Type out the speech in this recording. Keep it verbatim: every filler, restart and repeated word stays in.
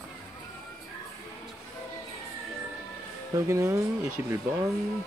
여기는 이십일 번.